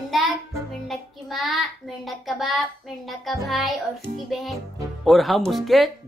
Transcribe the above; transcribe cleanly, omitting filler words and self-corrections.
मेंढक, मेंढक की माँ, मेंढक का बाप, मेंढक का भाई और उसकी बहन। और हम उसके।